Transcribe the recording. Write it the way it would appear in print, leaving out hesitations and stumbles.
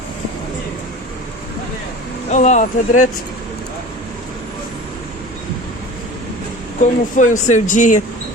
Olá, Pedreto. Como foi o seu dia?